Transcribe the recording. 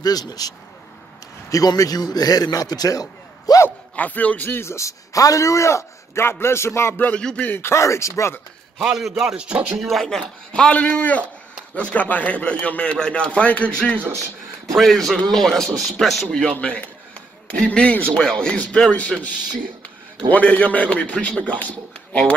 Business. He gonna make you the head and not the tail. Woo! I feel Jesus. Hallelujah. God bless you, my brother. You be encouraged, brother. Hallelujah. God is touching you right now. Hallelujah. Let's clap our hand for that young man right now. Thank you, Jesus. Praise the Lord. That's a special young man. He means well. He's very sincere. And one day a young man gonna be preaching the gospel. All right.